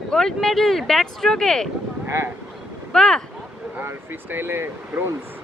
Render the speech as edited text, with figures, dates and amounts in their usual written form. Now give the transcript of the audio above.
Gold medal back স্ট্রোকে? হ্যাঁ। বাহ। আর free স্টাইলে ব্রোঞ্জ।